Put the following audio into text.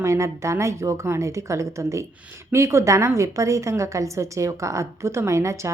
ధన యోగం అనేది కలుగుతుంది. మీకు ధనం విపరీతంగా కలిసి వచ్చే ఒక అద్భుతమైన.